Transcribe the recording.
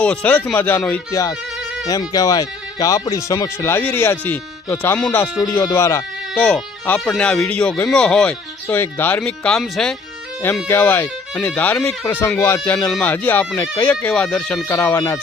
સરસ મજાનો ઇતિહાસ એમ કહેવાય કે આપણી સમક્ષ લાવી રહ્યા છીએ તો ચામુંડા સ્ટુડિયો દ્વારા. તો આપણને આ વિડીયો ગમ્યો હોય તો એક ધાર્મિક કામ છે એમ કહેવાય, અને ધાર્મિક પ્રસંગો આ ચેનલમાં હજી આપને કયા કેવા દર્શન કરાવવાના.